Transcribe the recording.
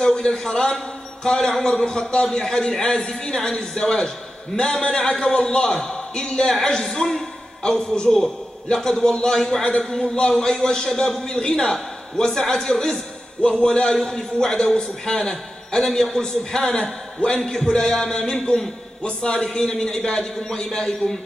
إلى الحرام. قال عمر بن الخطاب لأحد العازفين عن الزواج: ما منعك والله إلا عجز أو فجور. لقد والله وعدكم الله أيها الشباب بالغنى وسعة الرزق، وهو لا يخلف وعده سبحانه. ألم يقل سبحانه: وأنكحوا الأيام منكم والصالحين من عبادكم وإمائكم.